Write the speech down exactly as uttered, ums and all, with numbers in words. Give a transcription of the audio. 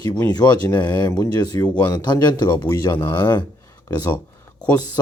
기분이 좋아지네. 문제에서 요구하는 탄젠트가 보이잖아. 그래서.